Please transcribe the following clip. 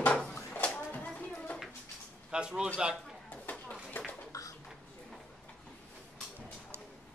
Pass me a ruler. Pass the rulers back.